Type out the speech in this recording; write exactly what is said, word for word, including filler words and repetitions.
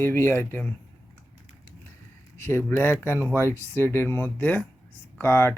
Heavy item, সেই black and white শেডের মধ্যে স্কার্ট।